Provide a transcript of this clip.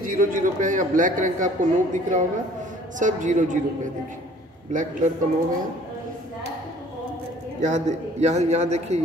0 0 पे है। यहाँ ब्लैक रंग का आपको नोब दिख रहा होगा, सब 0 0 पे है। देखिए ब्लैक कलर का नोब है। यहाँ देखिए।